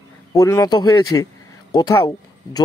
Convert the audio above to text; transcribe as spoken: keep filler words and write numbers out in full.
পরিণত হয়েছে। কোথাও।